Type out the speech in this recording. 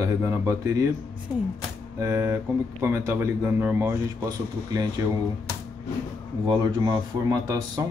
Carregando a bateria. Sim. Como o equipamento estava ligando normal, a gente passou para o cliente o valor de uma formatação.